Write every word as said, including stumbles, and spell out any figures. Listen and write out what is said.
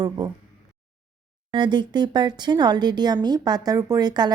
আপনারা দেখতেই পাচ্ছেন অলরেডি আমি পাতার উপরে কালার।